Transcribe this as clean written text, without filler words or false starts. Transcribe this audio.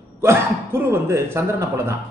குரு வந்து சந்திரனை போலதான்.